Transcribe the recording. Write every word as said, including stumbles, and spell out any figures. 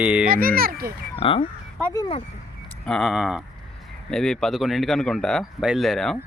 పదిన్నరకి. Maybe పదకొండింటికి అనుకుంటా బయలుదేరాం.